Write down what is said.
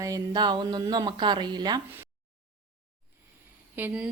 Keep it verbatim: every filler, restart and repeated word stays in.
എന്താവുന്നൊന്നും നമുക്കറിയില്ല. എന്ത്.